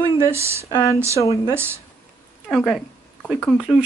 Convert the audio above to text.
Doing this and sewing this. Okay, quick conclusion.